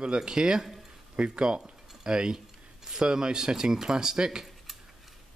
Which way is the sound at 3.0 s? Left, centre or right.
Right.